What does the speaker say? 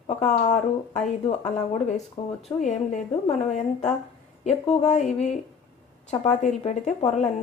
ఒక 6, 5 అలా కూడా వేసుకోవచ్చు. ఏం లేదు, మనం ఎంత ఎక్కువగా ఇవి చపాతీలు పెడితే పొరలు.